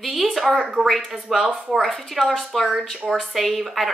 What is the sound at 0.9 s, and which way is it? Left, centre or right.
Speech, centre.